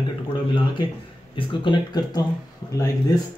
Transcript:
का टुकड़ा मिला के इसको कनेक्ट करता हूँ लाइक this.